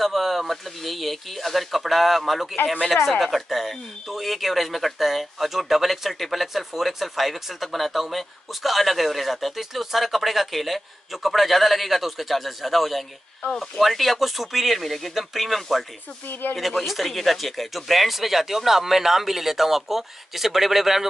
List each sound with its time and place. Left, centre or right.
0.0 s speech: centre
16.3 s speech: left
16.5 s speech: centre